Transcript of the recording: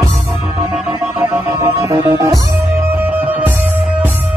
(no speech)